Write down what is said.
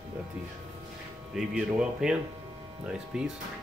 Got the Aviot oil pan, nice piece.